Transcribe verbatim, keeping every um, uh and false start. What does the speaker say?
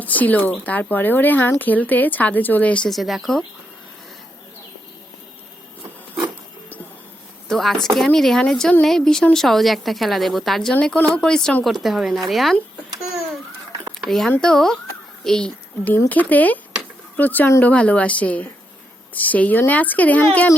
ছিল, তারপরেও রেহান খেলতে ছাদে চলে এসেছে, দেখো। তো আজকে আমি রেহানের জন্য ভীষণ সহজ একটা খেলা দেব, তার জন্য কোনো পরিশ্রম করতে হবে না। রেহান রেহান তো এই ডিম খেতে প্রচণ্ড ভালোবাসে, সেই জন্য আজকে রেহানকে আমি।